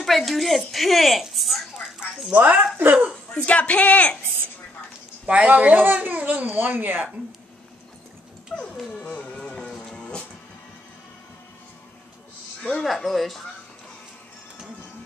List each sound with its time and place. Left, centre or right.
0.0 s a woman's voice: centre
2.3 s speech: right
3.3 s a man's voice: left
5.2 s speech: right
8.5 s music: centre
9.7 s music: centre
12.8 s speech: centre